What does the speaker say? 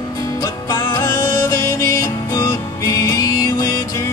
But by then it would be winter.